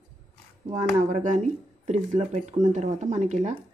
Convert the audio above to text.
1 hour కానీ ఫ్రిడ్జ్లో పెట్టుకున్న తర్వాత మనకి ఇలా.